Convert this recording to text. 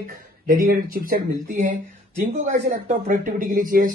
Dedicated chipset मिलती है। जिनको guys laptop productivity के लिए चाहिए।